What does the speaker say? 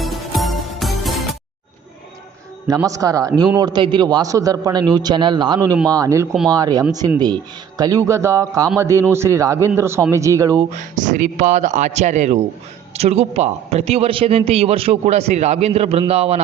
ನಮಸ್ಕಾರ, ನೀವು ನೋಡ್ತಾ ಇದ್ದೀರಿ ವಾಸು ದರ್ಪಣ ನ್ಯೂಸ್ ಚಾನೆಲ್. ನಾನು ನಿಮ್ಮ ಅನಿಲ್ ಕುಮಾರ್ ಎಂ ಸಿಂಧಿ. ಕಲಿಯುಗದ ಕಾಮಧೇನು ಶ್ರೀ ರಾಘವೇಂದ್ರ ಸ್ವಾಮೀಜಿಗಳು ಶ್ರೀಪಾದ ಆಚಾರ್ಯರು ಚಿಟಗುಪ್ಪ. ಪ್ರತಿ ವರ್ಷದಂತೆ ಈ ವರ್ಷವೂ ಕೂಡ ಶ್ರೀ ರಾಘವೇಂದ್ರ ಬೃಂದಾವನ.